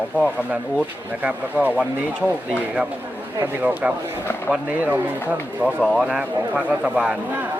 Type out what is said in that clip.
ของพ่อกำนันอู๊ดนะครับ แล้วก็วันนี้โชคดีครับท่านที่เคารพครับ วันนี้เรามีท่านสสนะฮะของพรรครัฐบาล